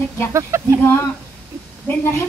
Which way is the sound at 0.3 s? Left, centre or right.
Right.